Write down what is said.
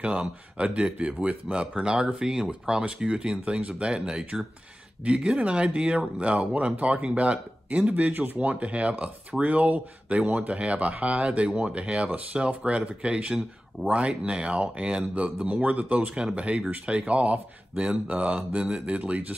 Become addictive with pornography and with promiscuity and things of that nature. Do you get an idea what I'm talking about? Individuals want to have a thrill, they want to have a high, they want to have a self-gratification right now, and the more that those kind of behaviors take off, then it leads us